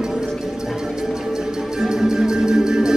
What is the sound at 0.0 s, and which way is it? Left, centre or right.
Music, centre.